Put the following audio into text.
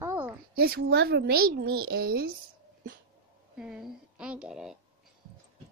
Oh. Yes, whoever made me is. I get it.